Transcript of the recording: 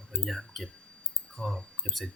พยายามเก็บ สถิ